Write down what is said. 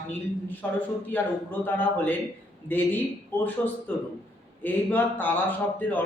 নীল সরস্বতী আর উগ্রতারা হলেন দেবীর প্রশস্ত রূপ। এইবার তারা শব্দের